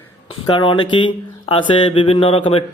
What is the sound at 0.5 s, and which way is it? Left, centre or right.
Speech, left.